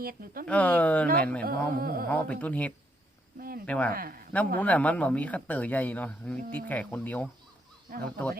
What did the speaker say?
ตุหรือต้น เออ แม่น แม่น เพราะเฮาบ่ฮู้ เฮาว่าเป๋นต้นเหตุ แม่น แต่ว่าน้ำบุญน่ะ มันบ่มีคัตเตอร์ใหญ่เนาะ มันมีติดแค่คนเดียว แล้วตรวจ